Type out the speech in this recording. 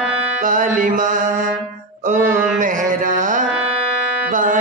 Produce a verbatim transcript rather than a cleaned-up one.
वाली माँ, ओ मेहरा।